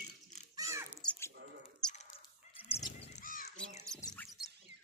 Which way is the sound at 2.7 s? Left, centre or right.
Left.